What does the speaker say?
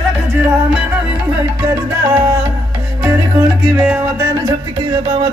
खजरा मैनू इनवाइट करदा, तेरे कोल किवें आवां, तैनू झप्पी किवें पावां।